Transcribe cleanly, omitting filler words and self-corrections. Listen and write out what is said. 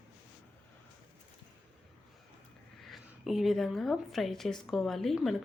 ఈ విధంగా ఫ్రై చేసుకోవాలి. మనకు.